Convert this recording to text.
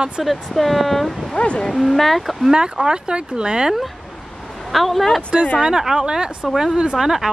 So that's the, where is it? McArthurGlen outlet, designer outlet. So we're in the designer